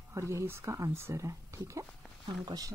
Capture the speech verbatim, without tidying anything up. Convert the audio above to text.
और यही इसका आंसर है। ठीक है, हम क्वेश्चन।